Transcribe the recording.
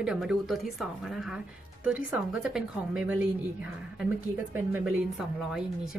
เดี๋ยวมาดูตัวที่2นะคะ ตัวที่ 2 ก็จะเป็นของ Maybelline อีกค่ะ อันเมื่อกี้ก็จะเป็น Maybelline 200 อย่างนี้ใช่